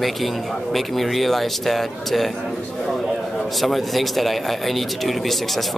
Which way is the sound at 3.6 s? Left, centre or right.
Centre.